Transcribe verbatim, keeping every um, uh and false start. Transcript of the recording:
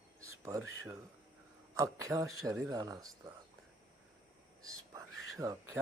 स्पर्श अख्ख्या शरीराला असतात. स्पर्श अख्ख्या.